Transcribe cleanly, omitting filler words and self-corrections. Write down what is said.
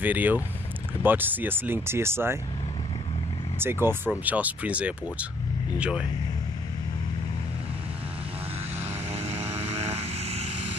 Video, about to see a Sling TSI take off from Charles Prince Airport. Enjoy.